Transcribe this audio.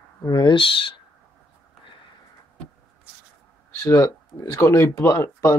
There it is. So that it's got no button.